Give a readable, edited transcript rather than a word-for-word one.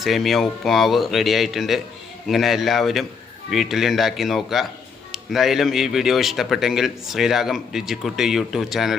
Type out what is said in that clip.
സേമിയ ഉപ്പുമാവ് റെഡിയായിട്ടുണ്ട്. ഇങ്ങനെ എല്ലാവരും വീട്ടിലുണ്ടാക്കി നോക്കുക. എന്തായാലും ഈ വീഡിയോ ഇഷ്ടപ്പെട്ടെങ്കിൽ ശ്രീരാഗം രുചിക്കൂട്ട് യൂട്യൂബ് ചാനൽ.